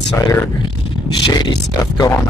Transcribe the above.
Insider shady stuff going